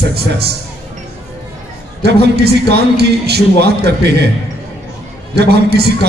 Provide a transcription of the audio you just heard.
Success. जब हम किसी काम की शुरुआत करते हैं, जब हम किसी काम